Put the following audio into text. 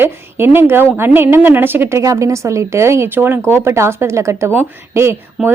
என்னங்க உங்க அண்ணன் என்னங்க நினைச்சுக்கிட்டு இருக்கேன் அப்படின்னு சொல்லிட்டு இங்க சோழன் கோவப்பட்டு ஆஸ்பத்திரியில கட்டவும், டேய்.